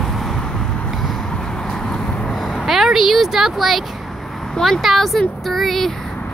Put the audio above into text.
I already used up like 1,003.